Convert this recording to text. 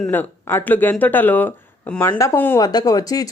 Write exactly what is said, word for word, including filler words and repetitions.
అట్లు గెంతుటలో మండపము వద్దకు వచ్చి.